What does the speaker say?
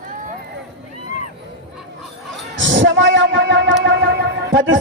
సమయం 10.